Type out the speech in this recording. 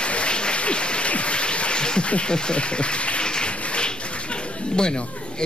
Bueno.